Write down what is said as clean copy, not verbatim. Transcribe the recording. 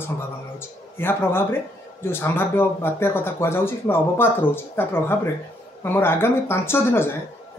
ସମ୍ଭାବନା ରହୁଛି। ଏହା ପ୍ରଭାବରେ ଯେଉଁ ସମ୍ଭାବ୍ୟ ବାତ୍ୟା କଥା କୁହାଯାଉଛି କିମ୍ବା ଅବପାତ ରହୁଛି, ତା ପ୍ରଭାବରେ ଆମର ଆଗାମୀ 5 ଦିନ ଯାଏଁ।